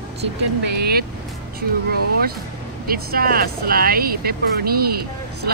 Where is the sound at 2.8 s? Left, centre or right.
Right.